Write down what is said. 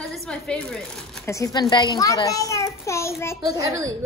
This is my favorite. Because he's been begging for this. Your favorite? Look, Everly.